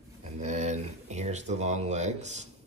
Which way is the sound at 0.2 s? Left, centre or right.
Right.